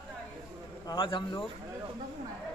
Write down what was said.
आज हम लोग।